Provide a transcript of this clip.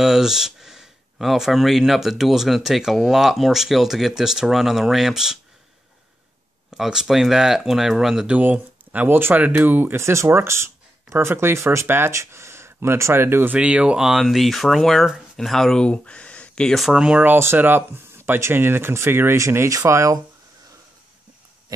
Because, well, if I'm reading up, the dual is going to take a lot more skill to get this to run on the ramps. I'll explain that when I run the dual. I will try to do, if this works perfectly, first batch, I'm going to try to do a video on the firmware and how to get your firmware all set up by changing the configuration H file.